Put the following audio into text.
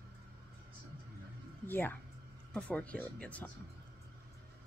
Yeah, before Caleb gets home.